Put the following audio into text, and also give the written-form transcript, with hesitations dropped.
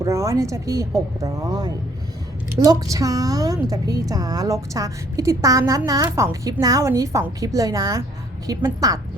600นะจ๊ะพี่600ลกช้างจ้ะพี่จ๋าลกช้างพี่ติดตามนัดนะสองคลิปนะ วันนี้สองคลิปเลยนะ คลิปมันตัด